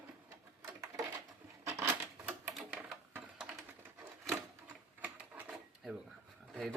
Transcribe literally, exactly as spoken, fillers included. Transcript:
हे बघा, आता हे.